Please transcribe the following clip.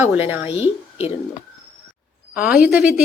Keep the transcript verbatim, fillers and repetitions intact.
ചിന്താകുലനായി ഇരുന്നു. ആയുധവിദ്യ.